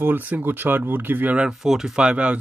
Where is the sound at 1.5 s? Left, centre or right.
Centre.